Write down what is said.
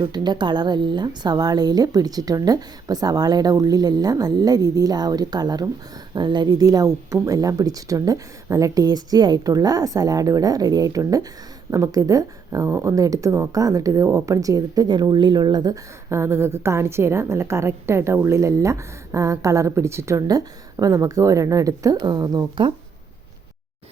ബീറ്റ്റൂട്ടിന്റെ കളറെല്ലാം സവാളയിൽ പിടിച്ചിട്ടുണ്ട്. അപ്പോൾ സവാളയുടെ ഉള്ളിലെല്ലാം നല്ല രീതിയിൽ ആ ഒരു കളറും നല്ല രീതിയിൽ ആ ഉപ്പും എല്ലാം പിടിച്ചിട്ടുണ്ട്. നല്ല ടേസ്റ്റി ആയിട്ടുള്ള സലാഡ് ഇവിടെ റെഡി ആയിട്ടുണ്ട്. നമുക്കിത് ഒന്ന് എടുത്ത് നോക്കാം. എന്നിട്ടിത് ഓപ്പൺ ചെയ്തിട്ട് ഞാൻ ഉള്ളിലുള്ളത് നിങ്ങൾക്ക് കാണിച്ചു തരാം. നല്ല കറക്റ്റായിട്ട് ആ ഉള്ളിലെല്ലാം കളർ പിടിച്ചിട്ടുണ്ട്. അപ്പോൾ നമുക്ക് ഒരെണ്ണം എടുത്ത് നോക്കാം.